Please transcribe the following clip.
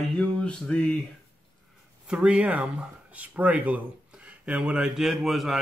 Use the 3M spray glue, and what I did was I